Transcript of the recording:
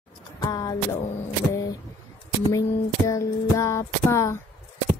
အားလုံးပဲမင်္ဂလာပါ။